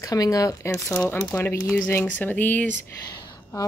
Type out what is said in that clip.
Coming up, and so I'm going to be using some of these.